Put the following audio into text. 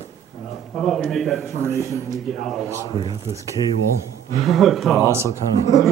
How about we make that determination when we get out alive? We got this cable that also kind of.